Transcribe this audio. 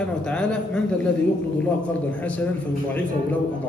وتعالى: من ذا الذي يقرض الله قرضا حسنا فيضاعفه له.